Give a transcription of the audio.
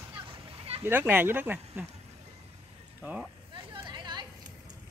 Dưới đất nè, dưới đất nè. Đó.